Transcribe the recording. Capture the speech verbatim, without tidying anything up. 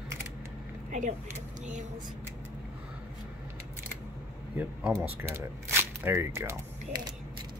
I don't have nails. Yep, almost got it. There you go. Okay.